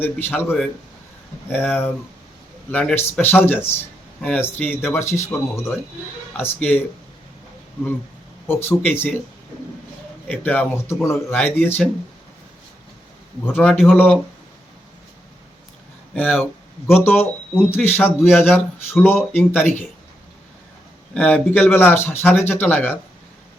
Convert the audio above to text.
বিশালগড়ের landed special জাজ শ্রী দেবাশিস কর মহোদয় আজকে পক্সো কেসে একটা মহত্বপূর্ণ রায় দিয়েছেন। ঘটনাটি হলো, গত 29/7/2016 ইং তারিখে বিকেলবেলা 4:30 নাগাদ।